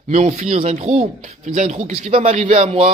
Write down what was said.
Mais on finit dans un trou. Dans un trou, qu'est-ce qui va m'arriver à moi?